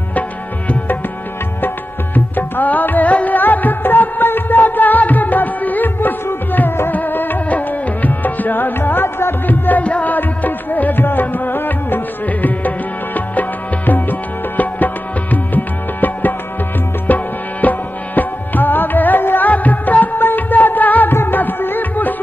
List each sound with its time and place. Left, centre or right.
2.1 s music: left
9.5 s music: left
15.3 s music: left
21.1 s music: left